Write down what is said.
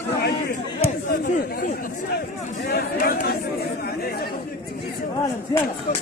مزيانه.